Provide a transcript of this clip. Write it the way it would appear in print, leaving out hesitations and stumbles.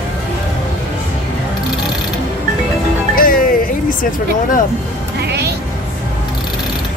Hey, 80 cents, we're going up. All right.